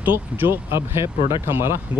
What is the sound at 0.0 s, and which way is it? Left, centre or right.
Speech, right.